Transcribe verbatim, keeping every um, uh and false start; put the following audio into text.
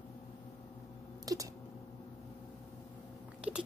Kitten. Kitty.